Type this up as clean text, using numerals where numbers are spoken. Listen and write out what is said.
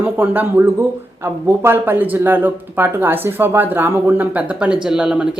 హనుమకొండ, ములుగు, భూపాలపల్లి జిల్లాలో పాటుగా ఆసిఫాబాద్, రామగుండం, పెద్దపల్లి జిల్లాలో మనకి.